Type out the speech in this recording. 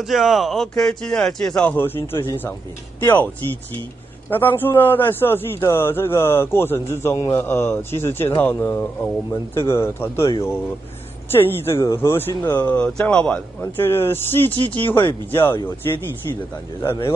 大家好，OK，今天来介绍核心最新商品吊鸡鸡。那当初呢，在设计的这个过程之中呢，其实建浩呢，我们这个团队有建议这个核心的江老板，觉得 C 鸡鸡会比较有接地气的感觉，但没关。